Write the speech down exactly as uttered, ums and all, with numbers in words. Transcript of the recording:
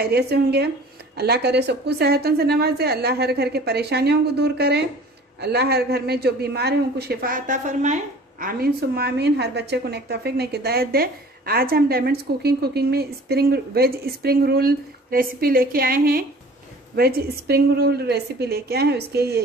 खैरियत से होंगे। अल्लाह करे सबको सेहतों से नवाजे, अल्लाह हर घर के परेशानियों को दूर करे, अल्लाह हर घर में जो बीमार है उनको शिफा अता फरमाए, आमीन सुम्मा आमीन। हर बच्चे को नेक तौफीक नेक हिदायत दे। आज हम diamonds cooking cooking में spring veg spring roll recipe लेके आए हैं। Veg spring roll recipe लेके आए हैं। उसके ये।